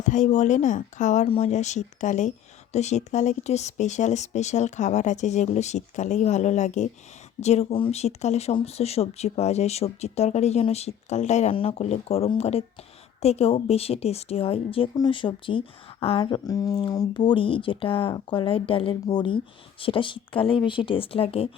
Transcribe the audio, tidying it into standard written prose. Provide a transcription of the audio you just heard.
কথাই বলে না, খাওয়ার মজা শীতকালে। তো শীতকালে কিছু স্পেশাল স্পেশাল খাবার আছে যেগুলো শীতকালেই ভালো লাগে। যেরকম শীতকালে সমস্ত সবজি পাওয়া যায়, সবজির তরকারি যেন শীতকালটায় রান্না করলে গরমকালের থেকেও বেশি টেস্টি হয় যে কোনো সবজি। আর বড়ি, যেটা কলাইয়ের ডালের বড়ি, সেটা শীতকালেই বেশি টেস্ট লাগে।